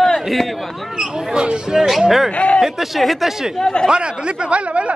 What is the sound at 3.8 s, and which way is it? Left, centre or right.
A man's voice, right.